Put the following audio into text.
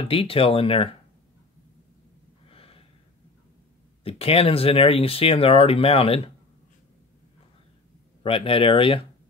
Detail in there. The cannons in there, you can see them, they're already mounted right in that area.